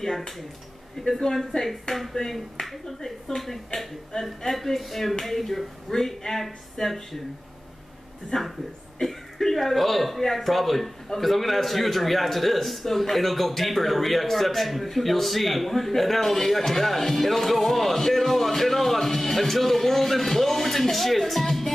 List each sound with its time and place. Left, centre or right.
1.0 s speech: centre
8.3 s speech: centre